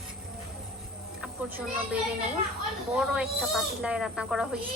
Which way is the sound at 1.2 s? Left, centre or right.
Centre.